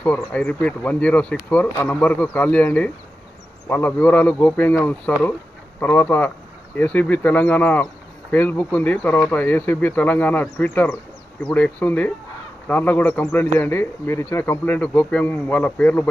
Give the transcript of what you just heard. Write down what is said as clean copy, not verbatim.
4, I repeat 1064. ఆ నంబర్కు call చేయండి. వాళ్ళ వివరాలు గోప్యంగా ఉంచుతారు. తర్వాత ఏసీబీ తెలంగాణ ఫేస్బుక్ ఉంది, తర్వాత ఏసీబీ తెలంగాణ ట్విట్టర్, ఇప్పుడు ఎక్స్ ఉంది, దాంట్లో కూడా కంప్లైంట్ చేయండి. మీరు ఇచ్చిన కంప్లైంట్ గోప్యం, వాళ్ళ పేర్లు.